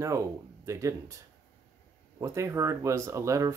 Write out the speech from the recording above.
No, they didn't. What they heard was a letter